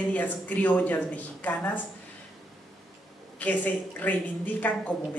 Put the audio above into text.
Criollas mexicanas que se reivindican como